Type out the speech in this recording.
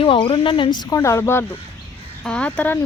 ನೀವು ಅವರನ್ನು ನೆನೆಸ್ಕೊಂಡು ಅಳಬಾರ್ದು. ಆ ಥರ.